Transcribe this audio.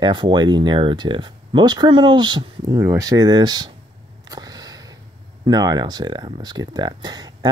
FYD narrative. Most criminals, do I say this? No, I don't say that. I'm going to skip that.